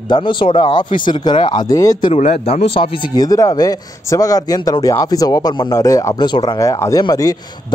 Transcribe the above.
தனுஷோட ஆஃபீஸ் இருக்கிற அதே தெருவில் தனுஷ் ஆஃபீஸுக்கு எதிராகவே சிவகார்த்திகேயன் தன்னுடைய ஆஃபீஸை ஓப்பன் பண்ணார் அப்படின்னு சொல்கிறாங்க. அதே மாதிரி